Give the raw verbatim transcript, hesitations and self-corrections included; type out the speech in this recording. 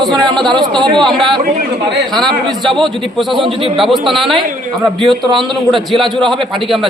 প্রশাসনের আমরা দ্বারস্থ হব, আমরা থানা পুলিশ যাব। যদি প্রশাসন যদি ব্যবস্থা না নেয়, আমরা বৃহত্তর আন্দোলন গোটা জেলা জুড়ে হবে, পার্টিকে আমরা।